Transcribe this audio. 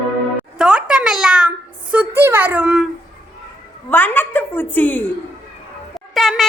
தோட்டமெல்லாம் சுத்தி வரும் வண்ணத்து பூச்சி.